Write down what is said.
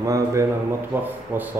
ما بين المطبخ والصالون.